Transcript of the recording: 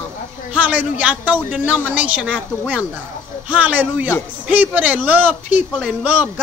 Hallelujah. I throw denomination out the window. Hallelujah. Yes. People that love people and love God.